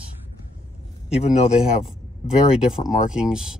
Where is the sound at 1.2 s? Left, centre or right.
Left.